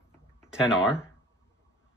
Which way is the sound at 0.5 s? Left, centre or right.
Centre.